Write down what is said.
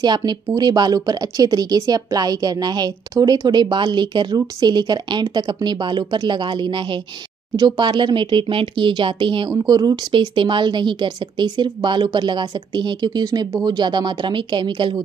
आपने पूरे बालों पर अच्छे तरीके से अप्लाई करना है। थोड़े थोड़े बाल लेकर रूट से लेकर एंड तक अपने बालों पर लगा लेना है। जो पार्लर में ट्रीटमेंट किए जाते हैं उनको रूट्स पे इस्तेमाल नहीं कर सकते, सिर्फ बालों पर लगा सकते हैं, क्योंकि उसमें बहुत ज़्यादा मात्रा में केमिकल होता।